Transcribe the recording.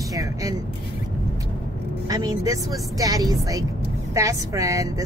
And I mean, this was Daddy's like best friend.